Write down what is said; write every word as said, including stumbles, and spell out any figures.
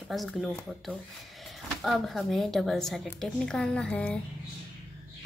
पास glue हो तो। अब हमें double sided tape निकालना है।